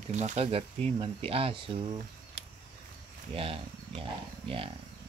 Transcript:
Ti makagat piman ti aso. Yan, yan, yan.